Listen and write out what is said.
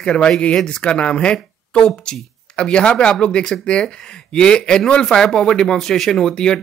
करवाई गई है जिसका नाम है तोपची। अब यहाँ पे आप लोग देख सकते हैं ये annual fire power demonstration होती है।